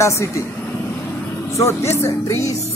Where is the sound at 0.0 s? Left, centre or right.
Left.